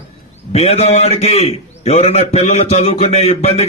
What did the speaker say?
పేదవాడికి ఎవరైనా పిల్లలు చదువుకునే ఇబ్బంది.